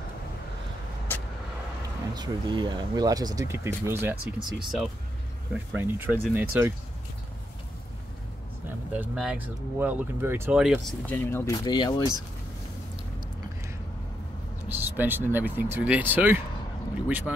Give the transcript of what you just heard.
And through the wheel arches, I did kick these wheels out so you can see yourself. Pretty much brand new treads in there too. Same with those mags as well, looking very tidy. Obviously the genuine LDV alloys. Some suspension and everything through there too. All your wishbone.